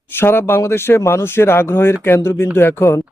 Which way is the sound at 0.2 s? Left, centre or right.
Left.